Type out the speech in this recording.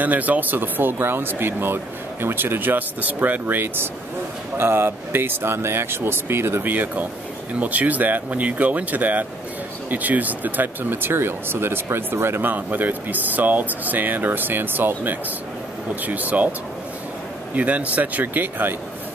And there's also the full ground speed mode, in which it adjusts the spread rates based on the actual speed of the vehicle. And we'll choose that. When you go into that, you choose the types of material so that it spreads the right amount, whether it be salt, sand, or a sand-salt mix. We'll choose salt. You then set your gate height.